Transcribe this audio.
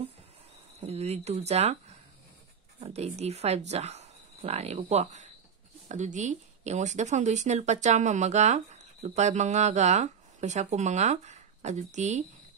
ꯑꯗꯨꯗꯤ 2 ꯖꯥ, ꯑꯗꯩꯗꯤ 5 ꯖꯥ ꯂꯥꯛꯑꯅꯦꯕꯀꯣ। ꯑꯗꯨꯗꯤ ꯌꯦꯡꯉꯣ, ꯁꯤꯗ ꯐꯪꯗꯣꯏꯁꯤꯅ ꯂꯨꯄꯥ 100 ꯑꯃꯒ ꯂꯨꯄꯥ 5ꯒ ꯄꯩꯁꯥ 25। ꯑꯗꯨꯗꯤ।